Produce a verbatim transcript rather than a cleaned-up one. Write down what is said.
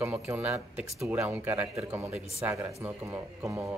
Como que una textura, un carácter como de bisagras, ¿no? Como, como.